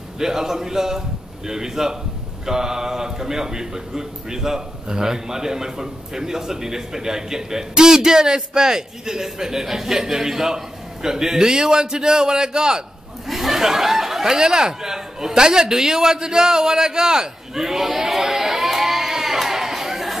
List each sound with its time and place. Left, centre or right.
0.2 s a man's voice: centre
13.3 s a sound: centre
13.6 s a man's voice: centre